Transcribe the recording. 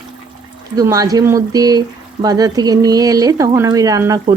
কিন্তু মাঝে মধ্যে বাজার থেকে নিয়ে এলে তখন আমি রান্না করি।